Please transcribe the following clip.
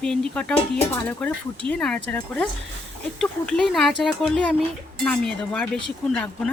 ভেন্ডি কটাও দিয়ে ভালো করে ফুটিয়ে নাড়াচাড়া করে, একটু ফুটলেই নাড়াচাড়া করলেই আমি নামিয়ে দেবো, আর বেশিক্ষণ রাখবো না।